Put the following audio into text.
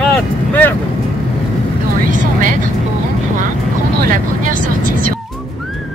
Merde. Dans 800 mètres, au rond-point, prendre la première sortie sur.